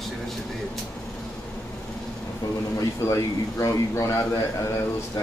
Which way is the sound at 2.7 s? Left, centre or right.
Left.